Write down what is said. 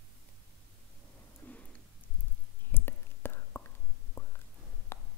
In realtà comunque.